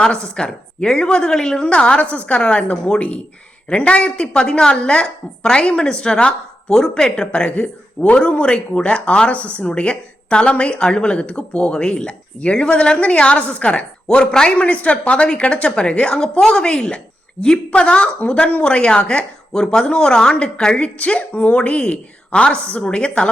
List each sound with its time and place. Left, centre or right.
0.0 s a woman's voice: centre